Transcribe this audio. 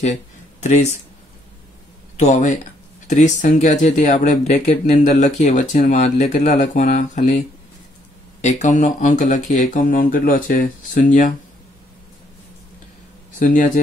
છે 30. તો હવે 30 સંખ્યા છે તે આપણે બ્રેકેટની અંદર લખીએ વચ્ચેમાં, એટલે કેટલા લખવાના? ખાલી એકમનો અંક લખીએ. એકમનો અંક કેટલો છે? 0 0 છે.